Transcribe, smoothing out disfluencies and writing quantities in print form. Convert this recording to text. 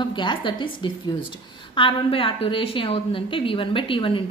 Of gas that is diffused. R1 by R2 ratio ఏమవుతుందంటే V1 by T1.